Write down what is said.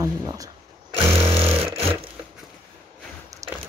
Allora.